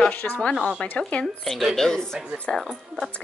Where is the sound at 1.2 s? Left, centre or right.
Centre.